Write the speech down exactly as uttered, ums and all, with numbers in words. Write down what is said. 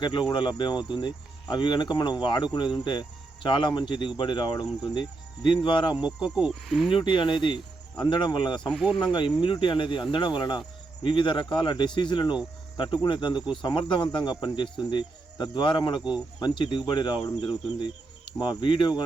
మార్కెట్లో కూడా లభ్యమవుతుంది. అవి కనుక మనం వాడుకునేది ఉంటే చాలా మంచి దిగుబడి రావడం ఉంటుంది. దీని ద్వారా మొక్కకు ఇమ్యూనిటీ అనేది అందడం వలన, సంపూర్ణంగా ఇమ్యూనిటీ అనేది అందడం వలన వివిధ రకాల డిసీజులను తట్టుకునేందుకు సమర్థవంతంగా పనిచేస్తుంది. తద్వారా మనకు మంచి దిగుబడి రావడం జరుగుతుంది. మా వీడియో.